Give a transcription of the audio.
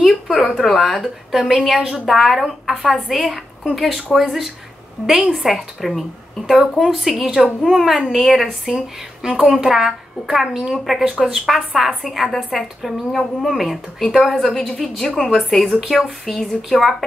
E por outro lado, também me ajudaram a fazer com que as coisas deem certo pra mim. Então eu consegui de alguma maneira assim encontrar o caminho para que as coisas passassem a dar certo pra mim em algum momento. Então eu resolvi dividir com vocês o que eu fiz e o que eu aprendi.